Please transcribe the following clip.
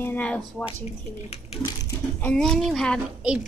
And I was watching TV. And then you have a